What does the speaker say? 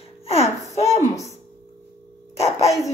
Ah, vamos. Capaz.